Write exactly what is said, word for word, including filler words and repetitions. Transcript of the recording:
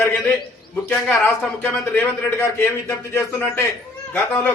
జరిగింది. ముఖ్యంగా రాష్ట్ర ముఖ్యమంత్రి రేవంత్ రెడ్డి గారికి ఏం విజ్ఞప్తి చేస్తున్నంటే, గతంలో.